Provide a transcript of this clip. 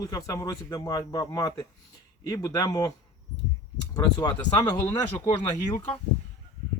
В цьому році будемо мати. І будемо працювати. Саме головне, що кожна гілка.